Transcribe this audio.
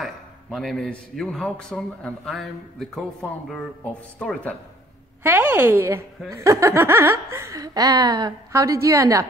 Hi, my name is Jon Hauksson and I'm the co-founder of Storytel. Hey! How did you end up